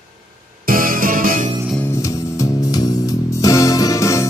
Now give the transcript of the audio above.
(no speech)